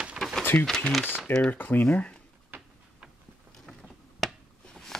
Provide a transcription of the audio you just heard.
Two-piece air cleaner.